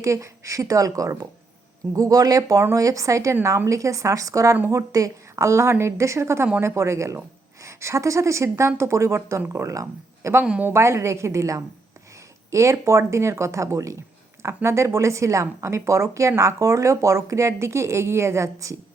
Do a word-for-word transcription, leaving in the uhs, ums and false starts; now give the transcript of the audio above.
শীতল করব। গুগলে পর্নো ওয়েবসাইটের নাম লিখে সার্চ করার মুহূর্তে আল্লাহর নির্দেশের কথা মনে পড়ে গেল। সাথে সাথে সিদ্ধান্ত পরিবর্তন করলাম এবং মোবাইল রেখে দিলাম। এর পরদিনের কথা বলি। আপনাদের বলেছিলাম আমি পরকীয়া না করলেও পরক্রিয়ার দিকে এগিয়ে যাচ্ছি।